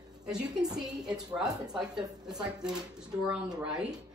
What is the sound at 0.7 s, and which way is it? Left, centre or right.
Speech, centre.